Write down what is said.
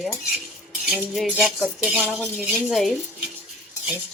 म्हणजे हिचा कच्चेपणा पण निघून जाईल. आणि.